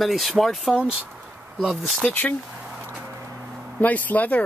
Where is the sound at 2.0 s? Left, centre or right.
Left.